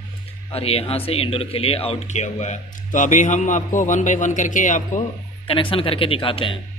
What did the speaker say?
और यहाँ से इंडोर के लिए आउट किया हुआ है। तो अभी हम आपको one by one करके आपको कनेक्शन करके दिखाते हैं।